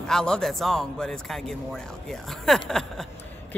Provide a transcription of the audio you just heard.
I love that song, but it's kind of getting worn out, yeah.